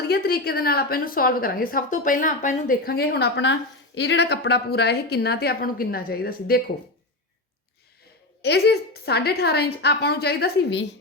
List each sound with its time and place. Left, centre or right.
0.1 s a woman's voice: left
8.4 s a woman's voice: left